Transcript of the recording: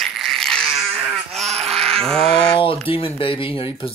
Oh, demon baby. Are you possessed?